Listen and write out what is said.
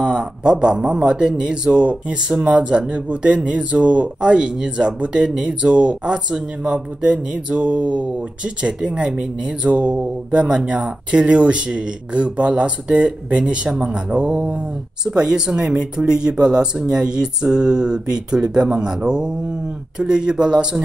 ꓐꓹ ꓐ ꓟꓹ ꓟ ꓔꓯ ꓠꓲꓹ ꓜꓳ꓾ ꓦꓲ ꓢꓲ ꓟ ꓤ ꓠꓱ ꓐꓴ ꓔꓯ ꓠꓲꓹ ꓜꓳ꓾ ꓮꓸ ꓬꓲꓼ ꓠꓬꓲ ꓤ ꓐꓴ ꓔꓯ ꓠꓲꓹ ꓜꓳ꓾ ꓮꓸ ꓝꓲ ꓠꓬꓲ ꓟ ꓐꓴ ꓔꓯ ꓠꓲꓹ ꓜꓳ꓾ ꓚꓲ ꓛꓬ ꓔꓯ ꓥ ꓟꓲ ꓠꓲꓹ ꓜꓳ ꓐꓯˍ ꓟ ꓠꓬ ꓕꓱ ꓡꓱ ꓫꓵꓽ ꓖꓶ ꓐ ꓡ ꓢꓴ ꓔꓯ ꓐꓯ ꓠꓲꓹ ꓫꓵˍ ꓟ ꓥ ꓡꓳ꓿ ꓢꓲ ꓒꓽ ꓬꓰ-ꓢꓴ ꓥ ꓟꓲ ꓕꓱ ꓡꓱ ꓬꓰ ꓐ ꓡ ꓢꓴ ꓠꓬ ꓬꓰ ꓝꓲ ꓐꓰ ꓕꓱ ꓡꓱ ꓐꓯˍ ꓟ ꓥ ꓡꓳ꓿ ꓕꓱ ꓡꓱ ꓬꓰ ꓐ ꓡ ꓢꓴ